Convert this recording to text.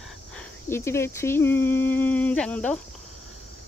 이 집의 주인장도.